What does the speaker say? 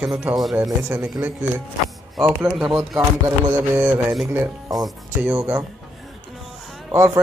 थोड़ा रहने सहने के लिए, क्योंकि ऑफलाइन थोड़ा बहुत काम करेंगे जब ये रहने के लिए चाहिए होगा। और।